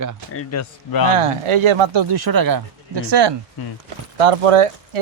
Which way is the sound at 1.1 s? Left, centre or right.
Right.